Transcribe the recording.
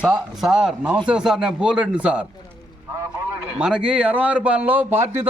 Sir నమస్తే sir, నేను పోలరెడ్డిని sir. మనకి ఎర్రవారిపాలెంలో పార్టీ.